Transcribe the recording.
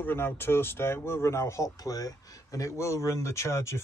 Run our toaster, it will run our hot plate, and it will run the charger.